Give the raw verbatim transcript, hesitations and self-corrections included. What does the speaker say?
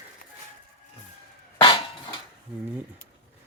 ഇനി.